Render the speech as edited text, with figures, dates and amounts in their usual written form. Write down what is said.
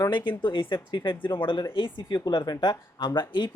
কারণে কিন্তু HF350 মডেলের এই সিপিইউ কুলার ফ্যানটা আমরা এই